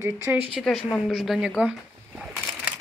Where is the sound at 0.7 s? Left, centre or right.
Centre.